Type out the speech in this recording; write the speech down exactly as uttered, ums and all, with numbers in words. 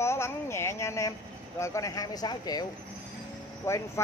Có bắn nhẹ nha anh em. Rồi con này hai mươi sáu triệu. Quên.